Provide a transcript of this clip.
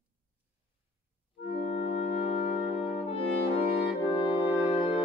(no speech)